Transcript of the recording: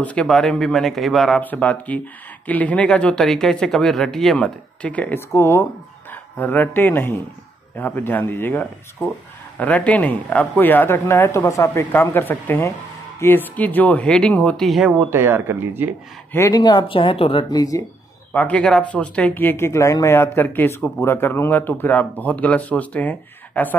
उसके बारे में भी मैंने कई बार आपसे बात की कि लिखने का जो तरीका है इसे कभी रटिए मत, ठीक है, इसको रटे नहीं, यहाँ पे ध्यान दीजिएगा, इसको रटे नहीं। आपको याद रखना है तो बस आप एक काम कर सकते हैं कि इसकी जो हेडिंग होती है वो तैयार कर लीजिए। हेडिंग आप चाहें तो रट लीजिए, बाकी अगर आप सोचते हैं कि एक एक लाइन में याद करके इसको पूरा कर लूँगा तो फिर आप बहुत गलत सोचते हैं। ऐसा।